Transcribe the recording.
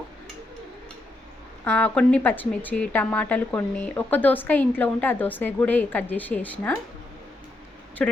కొన్ని పచ్చిమిర్చి, టమాటాలు కొన్ని, ఒక దోసకాయ ఇంట్లో ఉంటే ఆ దోసకాయ కూడా కట్ చేసి వేసిన. చూడండి.